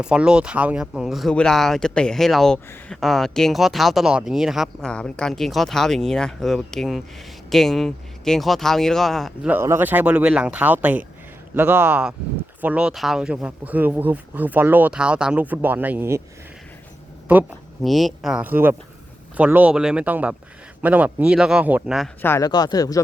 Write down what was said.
Follow เท้าอย่างเงี้ยครับก็คือเวลาจะเตะให้เรา เกร็งข้อเท้าตลอดอย่างนี้นะครับเป็นการเกร็งข้อเท้าอย่างนี้นะเออเกร็งข้อเท้าอย่างนี้แล้วก็ใช้บริเวณหลังเท้าเตะ แล้วก็ follow เท้าคุณผู้ชมครับคือ follow เท้าตามลูกฟุตบอลนะอย่างนี้ ปุ๊บอย่างนี้คือแบบ follow ไปเลยไม่ต้องแบบนี้แล้วก็หดนะใช่แล้วก็ถ้าเกิดผู้ชม